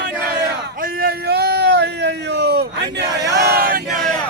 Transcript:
ಅಯ್ಯಯ್ಯೋ ಅಯ್ಯಯ್ಯೋ. ಅನ್ಯಾಯ ಅನ್ಯಾಯ.